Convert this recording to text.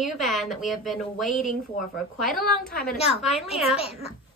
New band that we have been waiting for quite a long time, and it's finally out.